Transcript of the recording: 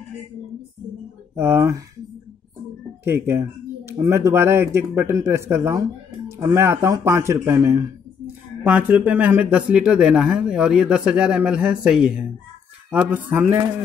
ठीक है, अब मैं दोबारा exit button press कर रहा हूँ। अब मैं आता हूँ 5 रुपये में। 5 रुपये में हमें 10 लीटर देना है और ये 10,000 ml है, सही है। अब हमने